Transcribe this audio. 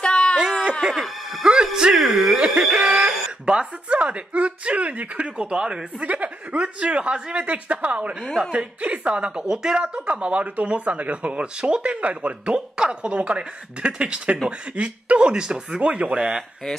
た。宇宙、バスツアーで宇宙に来ることある？すげえ、宇宙初めて来た。俺、てっきりさ、なんかお寺とか回ると思ってたんだけど、これ商店街のこれどっからこのお金出てきてんの？一等にしてもすごいよこれ。